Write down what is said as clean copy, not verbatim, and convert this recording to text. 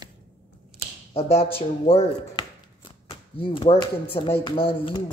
About your work. You working to make money. You